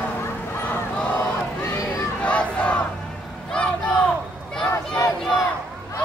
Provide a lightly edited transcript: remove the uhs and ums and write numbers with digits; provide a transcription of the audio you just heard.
Κάτω τα χέρια!